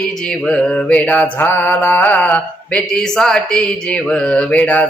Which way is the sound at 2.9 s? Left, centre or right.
Centre.